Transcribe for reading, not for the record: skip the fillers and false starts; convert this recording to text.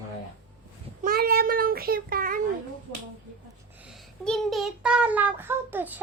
อะไรอ่ะ มาเร็วมาลงคลิปกัน ยินดีต้อนรับเข้าสู่